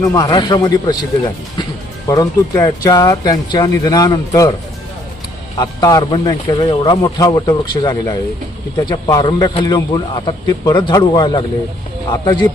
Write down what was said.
महाराष्ट्रामध्ये प्रसिद्ध झाली, परंतु त्यांच्या निधनानंतर आत्ता अर्बन बँकेचा एवढा मोठा वटवृक्ष झालेला आहे की त्याच्या पारंब्याखाली लोंबून आता ते परत झाड उगवायला लागले. आता जी